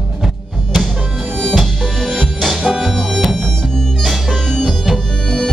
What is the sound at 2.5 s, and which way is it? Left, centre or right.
Music, centre.